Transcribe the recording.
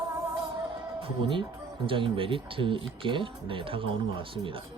부분이 굉장히 메리트 있게 다가오는 것 같습니다.